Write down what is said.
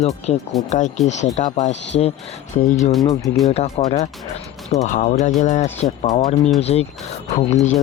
লক্ষ্যে কোথায় কী set up আসছে সেই জন্য ভিডিওটা করা। তো হাওড়া জেলায় আসছে পাওয়ার মিউজিক, হুগলি জেলা।